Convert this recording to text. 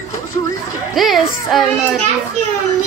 This, I have no idea.